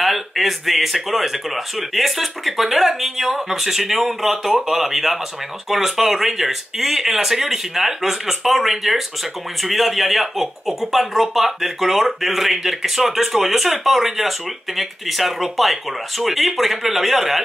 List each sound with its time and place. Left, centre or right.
0.0 s speech: centre